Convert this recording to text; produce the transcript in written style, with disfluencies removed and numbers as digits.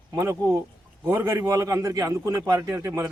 మనకు గోర్ గరీబ్ వాళ్ళకు అందరికీ అందుకునే పార్టీ అంటే మన.